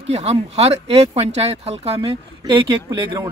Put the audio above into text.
कि हम हर एक पंचायत हल्का में एक एक प्ले ग्राउंड।